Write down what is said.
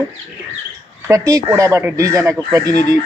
प्रत्येक वडाबाट दुईजनाको प्रतिनिधि।